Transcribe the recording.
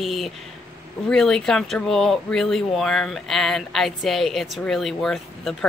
Really comfortable, really warm, and I'd say it's really worth the purchase.